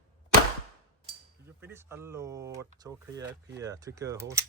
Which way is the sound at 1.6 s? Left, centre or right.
Centre.